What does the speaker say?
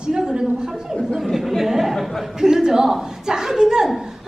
지가 그래놓고 하루 종일 누워 있어. 왜? 그러죠. 자, 아기는.